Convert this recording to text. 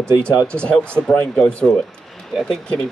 Detail. It just helps the brain go through it. Yeah, I think Kimmy.